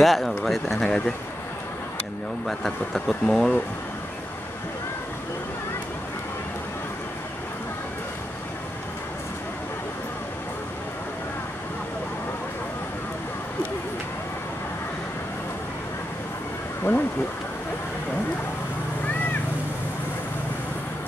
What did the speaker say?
Enggak apa-apa, itu anak aja. Yang nyoba takut-takut mulu. Mana sih?